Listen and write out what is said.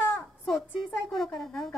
そう、小さい頃からなんか。